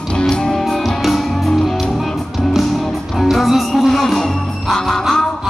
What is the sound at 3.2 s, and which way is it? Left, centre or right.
Music, centre.